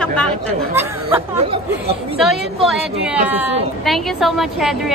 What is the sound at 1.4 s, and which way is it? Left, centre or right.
Speech, centre.